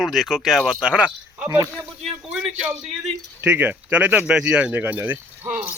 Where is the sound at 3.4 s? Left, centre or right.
Right.